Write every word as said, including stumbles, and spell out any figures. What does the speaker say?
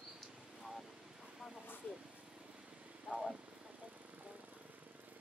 មកមកទៀតដល់អី។